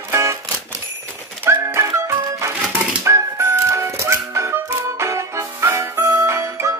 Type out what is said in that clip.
(no speech)